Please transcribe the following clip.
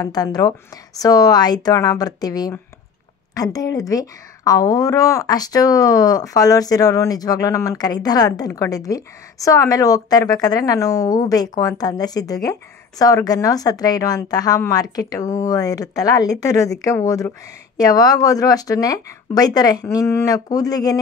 ಅಂತಂದರು. ಸೊ ಆಯಿತು ಅಣ್ಣ ಬರ್ತೀವಿ ಅಂತ ಹೇಳಿದ್ವಿ. ಅವರು ಅಷ್ಟು ಫಾಲೋವರ್ಸ್ ಇರೋರು ನಿಜವಾಗ್ಲೂ ನಮ್ಮನ್ನು ಕರೀತಾರ ಅಂತ ಅಂದ್ಕೊಂಡಿದ್ವಿ. ಸೊ ಆಮೇಲೆ ಹೋಗ್ತಾ ಇರಬೇಕಾದ್ರೆ ನಾನು ಹೂ ಬೇಕು ಅಂತ ಅಂದೆ ಸಿದ್ದುಗೆ. ಸೊ ಅವ್ರು ಗನ್ ಹೌಸ್ ಹತ್ರ ಇರುವಂತಹ ಮಾರ್ಕೆಟ್ ಹೂವು ಇರುತ್ತಲ್ಲ, ಅಲ್ಲಿ ತರೋದಕ್ಕೆ ಹೋದರು. ಯಾವಾಗ ಹೋದರೂ ಅಷ್ಟೇ ಬೈತಾರೆ, ನಿನ್ನ ಕೂದಲಿಗೆ.